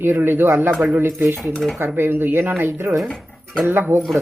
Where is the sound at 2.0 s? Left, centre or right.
Right.